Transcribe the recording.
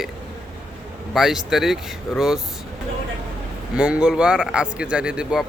22 তারিখ রোজ মঙ্গলবার। আজকে জানিয়ে দেব।